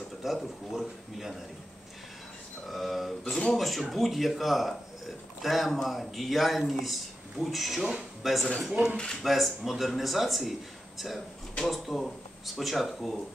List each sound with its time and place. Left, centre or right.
0.2 s speech: centre
2.7 s speech: centre
8.9 s speech: centre
9.2 s speech: centre